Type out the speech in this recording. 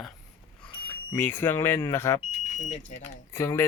มีเครื่องเล่นนะครับ เครื่องเล่นใช้ได้ เครื่องเล่น